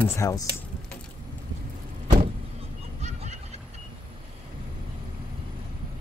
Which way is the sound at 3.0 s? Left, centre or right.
Right.